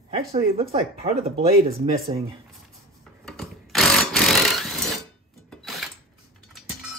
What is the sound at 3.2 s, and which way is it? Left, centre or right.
Sewing machine, centre.